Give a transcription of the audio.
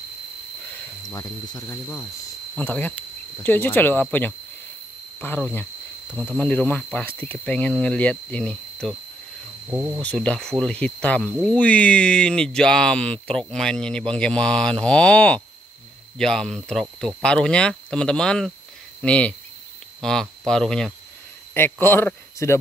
Badan besar kali, bos. Mantap kan? Coba coba apanya? Paruhnya. Teman-teman di rumah pasti kepengen ngelihat ini tuh. Oh, sudah full hitam. Wih, ini jam truk mainnya nih Bang Geman. Oh, jam truk tuh. Paruhnya, teman-teman. Nih. Ah, paruhnya. Ekor sudah.